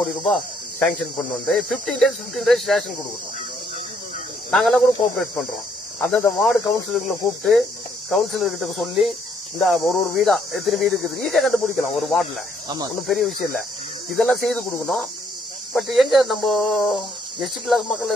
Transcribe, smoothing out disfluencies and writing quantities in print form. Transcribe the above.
கோடி ரூபாய் சாங்ஷன் பண்ண வந்து 15 days 15 days ration கொடுக்கணும். நாங்கெல்லாம் கூட கோஆபரேட் பண்றோம். அந்தந்த வார்டு கவுன்சிலர்களை கூப்பிட்டு கவுன்சிலர்கிட்ட சொல்லி இந்த ஒரு ஒரு வீடா எத்தனை வீடு இருக்குது ஈஸியா கண்டுபிடிக்கலாம் ஒரு வார்டுல, ஒன்றும் பெரிய விஷயம் இல்ல. இதெல்லாம் செய்து கொடுக்கணும். பட் எங்க நம்ம எஸ்சி பிளாக் மக்கள்.